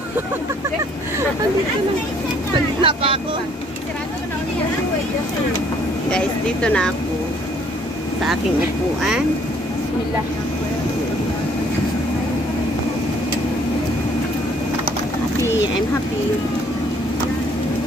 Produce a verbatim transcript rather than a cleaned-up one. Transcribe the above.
Andito na. Sa gitna pa ako. Guys, dito na ako sa aking upuan. Bismillah. Happy, I'm happy.